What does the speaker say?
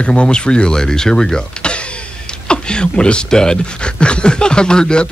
Moments for you, ladies. Here we go. What a stud. I've heard that.